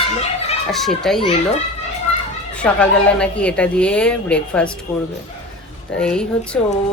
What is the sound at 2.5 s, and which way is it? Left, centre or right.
A woman's voice, centre.